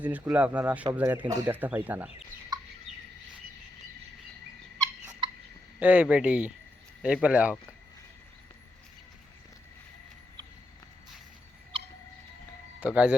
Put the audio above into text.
জিনিসগুলো আপনারা সব জায়গায় কিন্তু দেখতে পাইতা না। এই বেডি, এই পেলে হোক। তো গাইজ।